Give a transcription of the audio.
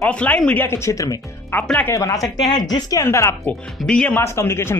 Offline media के क्षेत्र में अपना करियर बना सकते हैं, जिसके अंदर आपको BA mass communication.